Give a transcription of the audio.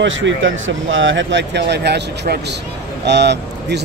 Course, we've done some headlight, taillight hazard trucks. These